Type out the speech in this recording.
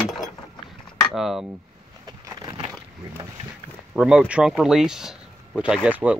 Remote trunk release, which I guess what